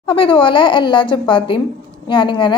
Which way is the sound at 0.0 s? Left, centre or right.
Left.